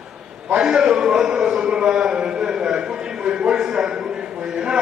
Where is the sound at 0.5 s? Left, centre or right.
Centre.